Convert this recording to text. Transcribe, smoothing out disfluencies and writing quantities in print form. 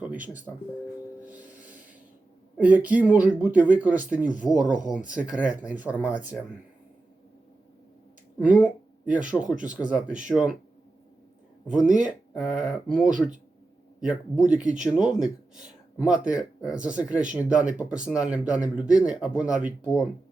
Психологічний стан, які можуть бути використані ворогом, секретна інформація. Ну, я що хочу сказати, що вони можуть, як будь-який чиновник, мати засекречені дані по персональним даним людини або навіть по